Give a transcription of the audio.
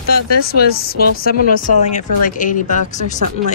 Thought this was, well, someone was selling it for like 80 bucks or something like.